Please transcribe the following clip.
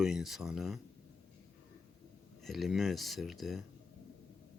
İnsanı elimi ısırdı.